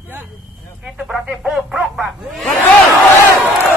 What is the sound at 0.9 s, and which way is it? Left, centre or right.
Speech, centre.